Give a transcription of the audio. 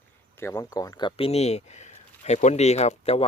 แก้วมังกรกับปีนี้ ให้ผลดีครับแต่ว่า